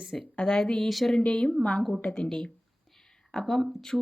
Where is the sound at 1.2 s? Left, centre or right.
Centre.